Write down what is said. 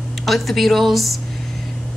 With the Beatles,